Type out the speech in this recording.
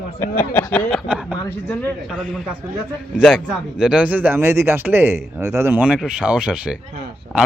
সে মানুষের জন্য সারা জীবন কাজ করে যাচ্ছে। যাক, যেটা হচ্ছে যে আমি এদিকে আসলে তাদের মনে একটু সাহস আসে। হ্যাঁ।